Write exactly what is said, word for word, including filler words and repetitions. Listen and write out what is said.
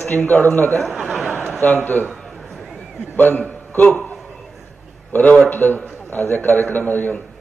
Scheme काढू नका, सांगतो. पण खूप बरं वाटलं आज या कार्यक्रमाला येऊन.